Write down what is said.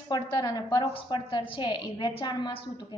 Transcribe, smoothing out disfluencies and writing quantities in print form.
પડતર અને પરોક્ષ પડતર છે એ વેચાણમાં શું? તો કે